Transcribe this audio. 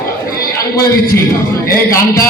আমি বলে দিচ্ছি, এই গানটা।